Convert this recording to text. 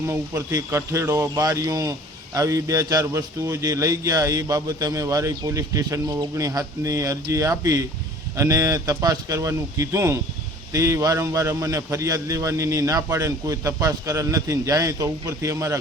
ઉપરથી કઠેડો, બારિયું, આવી બે ચાર વસ્તુઓ જે લઈ ગયા એ બાબતે અમે વારઈ પોલીસ સ્ટેશનમાં 19(7)ની અરજી આપી અને તપાસ કરવાનું કીધું. તે વારંવાર અમને ફરિયાદ લેવાની ના પાડે ને કોઈ તપાસ કરેલ નથી ને જાય તો ઉપરથી અમારા.